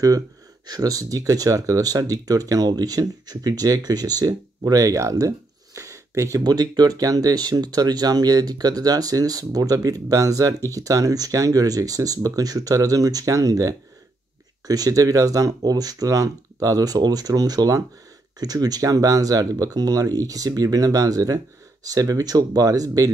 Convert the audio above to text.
Şurası dik açı arkadaşlar, dikdörtgen olduğu için. Çünkü C köşesi buraya geldi. Peki bu dikdörtgende şimdi tarayacağım yere dikkat ederseniz burada bir benzer iki tane üçgen göreceksiniz. Bakın şu taradığım üçgen ile köşede birazdan oluşturan, daha doğrusu oluşturulmuş olan küçük üçgen benzerdir. Bakın bunlar ikisi birbirine benzeri. Sebebi çok bariz belli.